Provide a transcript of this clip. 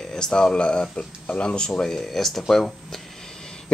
Estaba hablando sobre este juego.